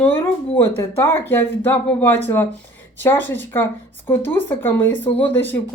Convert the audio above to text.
Роботи. Так, я да, побачила чашечка з котусиками і солодощів.